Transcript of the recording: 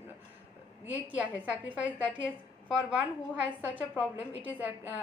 ये किया है, sacrifice that is for one who has such a problem, it is.